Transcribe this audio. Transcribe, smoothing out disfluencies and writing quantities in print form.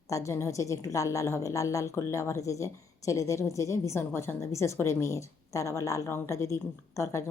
তার জন্য হচ্ছে যে একটু লাল লাল হবে। লাল লাল করলে আবার হচ্ছে যে ছেলেদের হচ্ছে যে ভীষণ পছন্দ, বিশেষ করে মেয়ের। তার আবার লাল রঙটা যদি তরকারির।